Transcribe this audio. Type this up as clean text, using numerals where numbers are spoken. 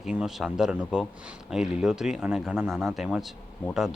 નો શાનદાર અનુભવ. અહીં લીલોતરી અને ઘણા નાના તેમજ મોટા.